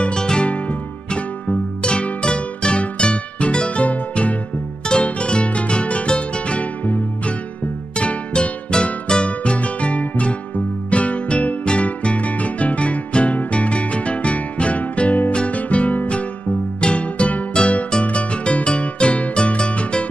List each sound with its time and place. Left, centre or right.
0.0 s music: centre
0.5 s music: left
8.0 s music: left